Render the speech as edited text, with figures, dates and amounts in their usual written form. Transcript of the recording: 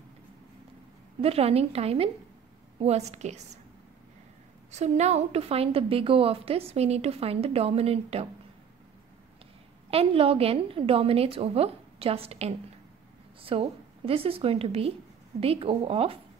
The running time in worst case. So now to find the big O of this, we need to find the dominant term. N log n dominates over just n. So this is going to be big O of